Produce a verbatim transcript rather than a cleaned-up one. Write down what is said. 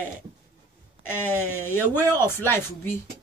Ɛɛ yɛ way of life bi.